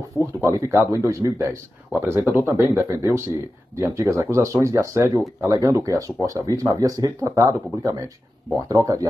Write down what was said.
Furto qualificado em 2010. O apresentador também defendeu-se de antigas acusações de assédio, alegando que a suposta vítima havia se retratado publicamente. Bom, a troca de